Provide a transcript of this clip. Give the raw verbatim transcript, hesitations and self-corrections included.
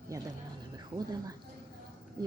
Я давно не виходила. І